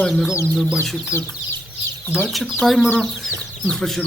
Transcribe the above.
Таймер, ви бачите датчик таймера, інфрачервоний.